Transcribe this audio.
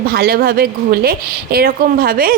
ভালোভাবে ঘলে এরকমভাবে।